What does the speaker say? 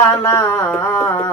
না।